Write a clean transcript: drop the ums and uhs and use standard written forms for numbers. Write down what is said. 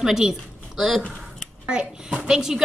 My teeth. Ugh. All right, thanks you guys.